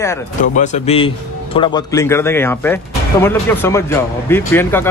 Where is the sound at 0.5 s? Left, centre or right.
Left; by 4.9 s centre.